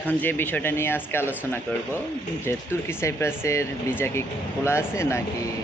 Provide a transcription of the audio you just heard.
এখন যে বিষয়টা নিয়ে আজকে আলোচনা করব, যে তুর্কি সাইপ্রাসের ভিসা কি খোলা আছে নাকি